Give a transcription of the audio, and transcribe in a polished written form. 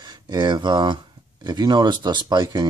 If you notice the spike in